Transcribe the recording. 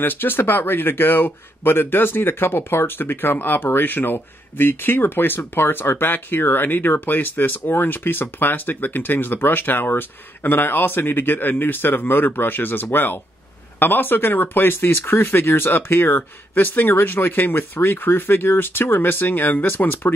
And it's just about ready to go, but it does need a couple parts to become operational. The key replacement parts are back here. I need to replace this orange piece of plastic that contains the brush towers, and then I also need to get a new set of motor brushes as well. I'm also going to replace these crew figures up here. This thing originally came with 3 crew figures. 2 are missing, and this one's pretty